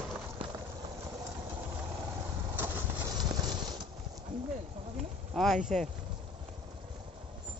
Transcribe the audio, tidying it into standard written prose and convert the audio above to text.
অঁ, আহিছে।